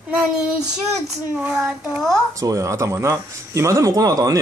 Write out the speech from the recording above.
何、手術の後？そうや、頭な。今でもこの後はね。